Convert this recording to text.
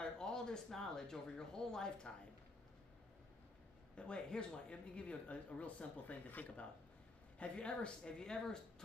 All this knowledge over your whole lifetime. But wait, here's one. Let me give you a real simple thing to think about. Have you ever